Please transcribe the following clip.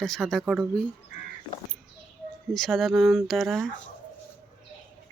এটা সাদা করবি, সাদা নয়নতারা।